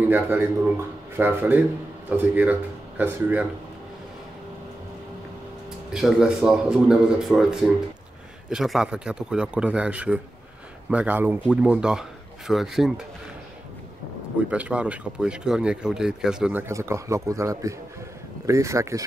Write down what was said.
Mindjárt elindulunk felfelé, az ígérethez hűen. És ez lesz az úgynevezett földszint. És hát láthatjátok, hogy akkor az első megállunk úgymond a földszint. Újpest városkapu és környéke, ugye itt kezdődnek ezek a lakótelepi részek, és